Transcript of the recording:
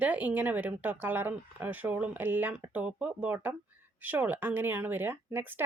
ഇത് ഇങ്ങനെ വരും കേട്ടോ. കളറും ഷോളും എല്ലാം top bottom shawl അങ്ങനെയാണ് വരിക. നെക്സ്റ്റ്.